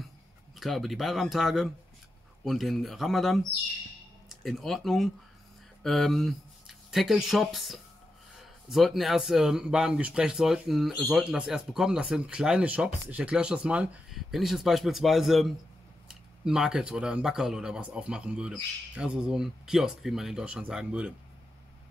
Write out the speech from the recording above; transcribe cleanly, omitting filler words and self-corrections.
Klar, über die Bayram-Tage und den Ramadan. In Ordnung. Tackle-Shops sollten erst, war im Gespräch, sollten das erst bekommen. Das sind kleine Shops. Ich erkläre euch das mal. Wenn ich jetzt beispielsweise ein Market oder ein Bakkal oder was aufmachen würde, also so ein Kiosk, wie man in Deutschland sagen würde.